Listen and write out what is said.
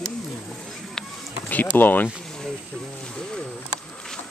Keep blowing.